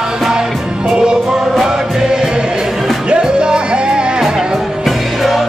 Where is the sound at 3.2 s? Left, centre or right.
Right.